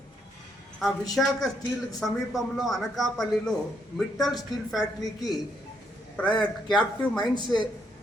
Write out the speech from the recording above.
ఆ విశాఖ స్టీల్ సమీపంలో అనకాపల్లిలో మిట్టల్ స్టీల్ ఫ్యాక్టరీకి క్యాప్టివ్ మైన్స్.